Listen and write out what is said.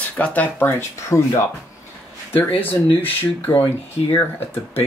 Got that branch pruned up. There is a new shoot growing here at the base.